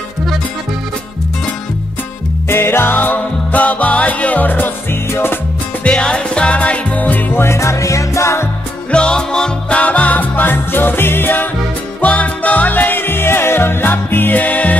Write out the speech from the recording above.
Era un caballo rocío de alzada y muy buena rienda, lo montaba Pancho Villa cuando le hirieron la piel.